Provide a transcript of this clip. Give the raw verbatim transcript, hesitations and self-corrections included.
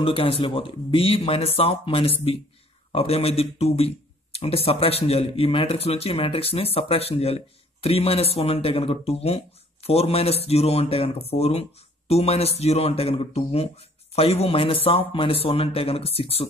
రెండు క్యాన్సిల్ అయిపోతాయి. B minus of minus B అప్పుడు ఏమైంది టూ బి. అంటే సబ్ట్రాక్షన్ చేయాలి, ఈ మ్యాట్రిక్స్ నుంచి ఈ మ్యాట్రిక్స్ని సబ్ట్రాక్షన్ చేయాలి. Three minus one అంటే కనుక two, four minus zero అంటే కనుక four, two minus zero అంటే కనుక two, five minus of minus one అంటే కనుక సిక్స్.